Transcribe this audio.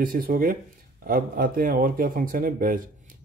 Basis हो गए। अब आते हैं और क्या फंक्शन है, बैच।